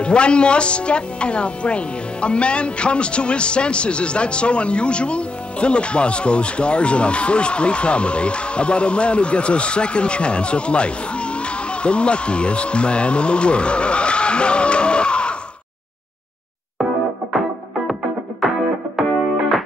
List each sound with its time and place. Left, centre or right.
0.0 s speech: left
17.3 s music: centre